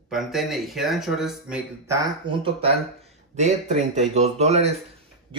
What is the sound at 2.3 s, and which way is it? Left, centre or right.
Speech, centre.